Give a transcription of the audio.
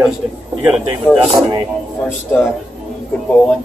You got a date with destiny. First good bowling.